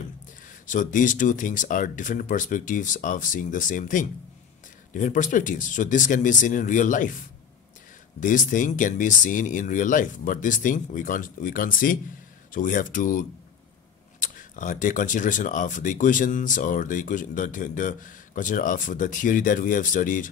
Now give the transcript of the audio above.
So these two things are different perspectives of seeing the same thing. Different perspectives. So this can be seen in real life. This thing can be seen in real life, but this thing we can't see. So we have to take consideration of the equations or the equation, the consideration of the theory that we have studied.